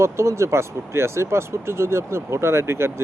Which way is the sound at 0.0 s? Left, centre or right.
Right.